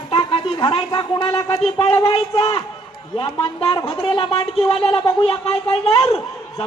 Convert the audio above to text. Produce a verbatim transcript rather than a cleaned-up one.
कधी धरायचा, कोणाला कधी पळवायचा. या मंदार भद्रेला, मांडकीवाल्याला बघूया काय करणार.